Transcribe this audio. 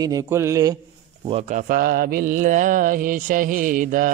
كله وكفى بالله شهيدا.